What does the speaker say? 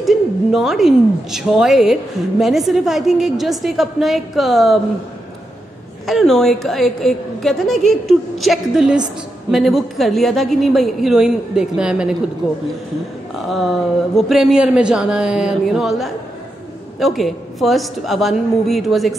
Did not enjoy it. मैंने सिर्फ I think एक जस्ट एक अपना एक, I don't know, एक कहते हैं ना कि एक to check the list, मैंने वो कर लिया था कि नहीं भाई, हीरोइन देखना है मैंने खुद को, वो प्रीमियर में जाना है and you know all that. Okay, first one movie it was.